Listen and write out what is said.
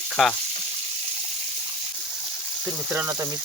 खा. तर मित्रांनो, आता मी.